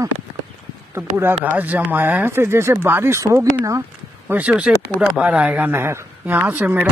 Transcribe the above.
तो पूरा घास जमाया है। जैसे जैसे बारिश होगी ना वैसे वैसे पूरा भर आएगा नहर। यहाँ से मेरा।